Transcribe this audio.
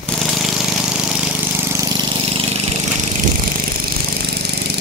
(no speech)